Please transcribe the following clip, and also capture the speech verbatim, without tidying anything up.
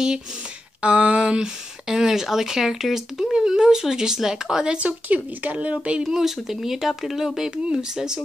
Um, and then there's other characters. The moose was just like, oh, that's so cute. He's got a little baby moose with him. He adopted a little baby moose. That's so